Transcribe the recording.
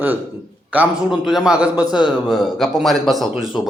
काम सोडून तुझ्या मागच बस, गप्पा मारीत बसाव तुझ्यासोबत.